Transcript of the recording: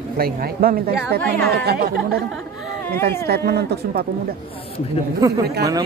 Flying high. Bang, minta statement untuk Sumpah Pemuda dong. Minta statement untuk Sumpah Pemuda. Mana?